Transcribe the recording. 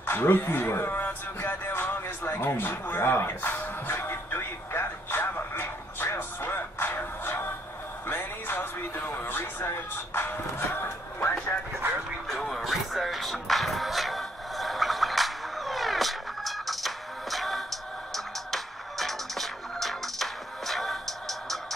Rookie work. Oh my gosh. Do you got a job? I make it real swear. Man, these hoes be doing research. Watch out, these girls be doing research.